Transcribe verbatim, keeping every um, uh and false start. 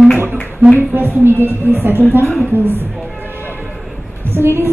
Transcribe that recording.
May I request the media to please settle down because... So ladies.